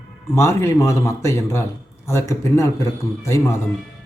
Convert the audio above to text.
மார்கழி மாதம் அத்தை என்றால் அதற்கு பின்னால் பிறக்கும் தை மாதம்.